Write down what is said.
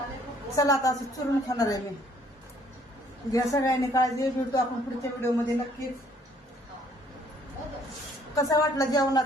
चला, आता असं चुरून खाणार आहे मी. घ्या सगळ्यांनी काळजी. भेटतो आपण पुढच्या व्हिडिओमध्ये नक्कीच. कसा वाटला जेवणाचा?